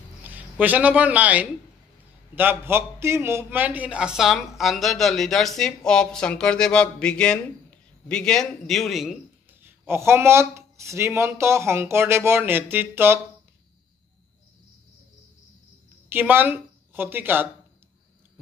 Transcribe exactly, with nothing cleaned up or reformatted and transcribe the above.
Question number nine, the Bhakti movement in Assam under the leadership of Shankardeva began began during. অসমত শ্ৰীমন্ত শংকৰদেৱৰ নেতৃত্বত কিমান শতিকাত?